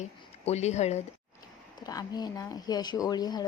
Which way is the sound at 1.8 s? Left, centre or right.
Centre.